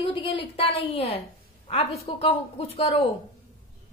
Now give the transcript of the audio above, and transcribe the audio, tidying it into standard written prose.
के लिखता नहीं है, आप इसको कहो कुछ करो।